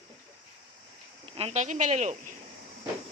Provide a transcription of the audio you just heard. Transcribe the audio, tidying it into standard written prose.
อังเปาขึ้นไปเลยลูก